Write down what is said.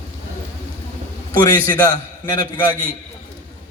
ಪೂರೈಸಿದ ನೆನಪಿಗಾಗಿ.